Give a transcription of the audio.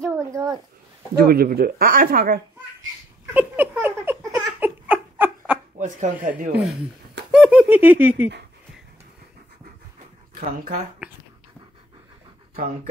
Tonka. What's Kanka doing? Kanka? Kanka.